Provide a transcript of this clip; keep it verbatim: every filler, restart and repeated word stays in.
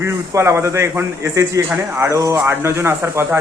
উৎপল আপাতত এখন এসেছি এখানে, আরো আট নজন আসার কথা।